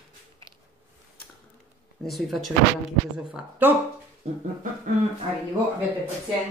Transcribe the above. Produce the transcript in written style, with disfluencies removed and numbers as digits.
Adesso vi faccio vedere anche cosa ho fatto. Arrivo, abbiate pazienza.